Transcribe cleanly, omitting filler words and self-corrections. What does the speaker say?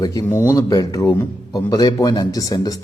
3 ബെഡ്റൂമും 9.5 സെന്റ്.